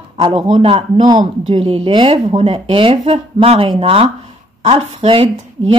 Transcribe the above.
Alors هنا nom de l'élève، هنا Ève، Marina، Alfred.